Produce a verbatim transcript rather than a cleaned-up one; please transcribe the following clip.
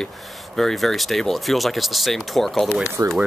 Very, very stable. It feels like it's the same torque all the way through.